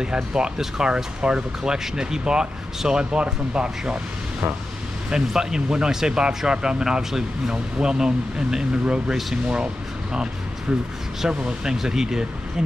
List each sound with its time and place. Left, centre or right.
0.0 s speech: centre
5.1 s speech: centre
6.8 s speech: centre
8.8 s speech: right
10.7 s speech: right
11.2 s speech: centre